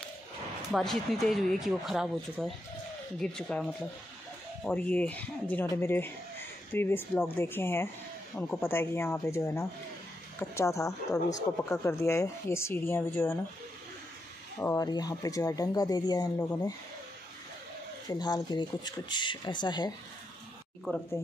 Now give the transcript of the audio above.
बारिश इतनी तेज़ हुई है कि वो ख़राब हो चुका है, गिर चुका है मतलब। और ये जिन्होंने मेरे प्रीवियस ब्लॉग देखे हैं उनको पता है कि यहाँ पे जो है ना कच्चा था, तो अभी इसको पक्का कर दिया है। ये सीढ़ियाँ भी जो है ना, और यहाँ पे जो है डंगा दे दिया है इन लोगों ने। फ़िलहाल के लिए कुछ कुछ ऐसा है। को रखते हैं।